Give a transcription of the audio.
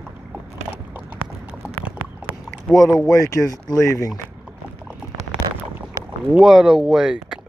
What a wake is leaving. What a wake.